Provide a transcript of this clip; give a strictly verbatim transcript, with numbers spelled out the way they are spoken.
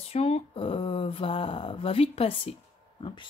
Euh, va, va vite passer, hein, puisque